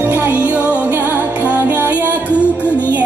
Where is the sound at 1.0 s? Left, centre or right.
Left.